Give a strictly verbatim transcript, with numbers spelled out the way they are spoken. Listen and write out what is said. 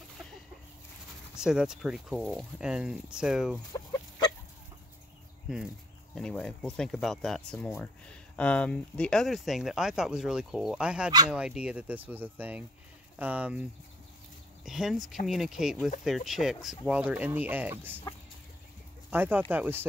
So that's pretty cool. And so, hmm, anyway, we'll think about that some more. Um, the other thing that I thought was really cool, I had no idea that this was a thing. Um, hens communicate with their chicks while they're in the eggs. I thought that was so